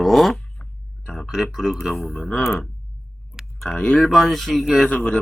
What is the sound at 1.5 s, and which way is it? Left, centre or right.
Speech, centre.